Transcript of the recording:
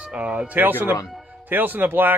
Tales from the Black.